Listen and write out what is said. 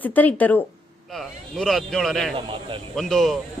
ಉಪಸ್ಥಿತರಿದ್ದರು. 117ನೇ ಒಂದು.